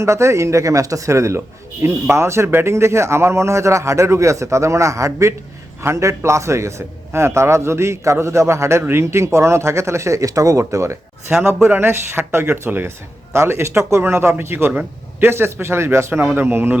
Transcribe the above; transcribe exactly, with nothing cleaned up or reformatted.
ঘন্টাতে ইন্ডিয়াকে ম্যাচটা ছেড়ে দিল। ইন- বাংলাদেশের ব্যাটিং দেখে আমার মনে হয় যারা হার্টের রুগী আছে, তাদের মনে হয় heartbeat hundred plus হয়ে গেছে। হ্যাঁ, তারা যদি কারো যদি আবার হার্টের রিং টিং পরানো থাকে, তাহলে সে স্টকও করতে পারে। ছিয়ানব্বই রানে ষাটটা উইকেট চলে গেছে। তাহলে স্টক করবেন না তো আপনি কী করবেন? Test specialist batsman আমাদের মমিনুল।